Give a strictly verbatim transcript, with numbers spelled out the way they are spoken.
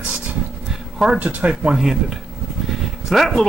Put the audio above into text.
Hard to type one-handed. So that little